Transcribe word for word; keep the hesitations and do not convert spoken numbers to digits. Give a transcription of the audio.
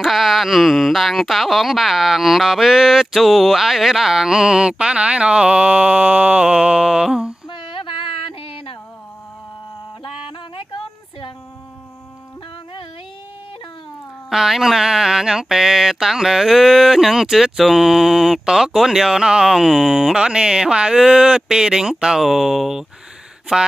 Khăn đang táo hóng bàng đò bứ chu ai ơi đang pa nái nọ. Mơ ba nè nọ là nó ngay con sườn nó ơi nó. Ai mang na nhang bè tăng đỡ nhưng chứ trùng tó cuốn điều nong đó nè hoa ư pi đỉnh tàu.